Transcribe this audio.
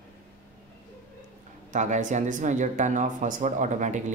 So guys, on this one you turn off hotspot automatically.